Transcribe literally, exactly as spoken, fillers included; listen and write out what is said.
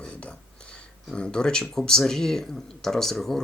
До речі, в Кобзарі Тарас Григорович.